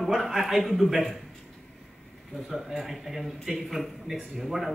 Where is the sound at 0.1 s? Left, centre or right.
Centre.